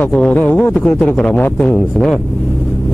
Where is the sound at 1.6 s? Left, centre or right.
Centre.